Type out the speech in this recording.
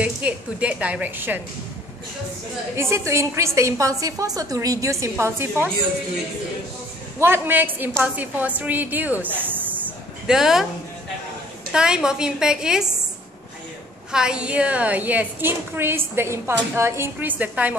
The head to that direction? Is it to increase the impulsive force or to reduce impulsive force? What makes impulsive force reduce? The time of impact is higher. Yes, increase the time.